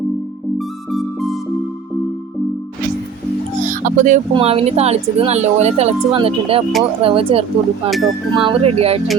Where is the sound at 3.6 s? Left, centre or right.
Right.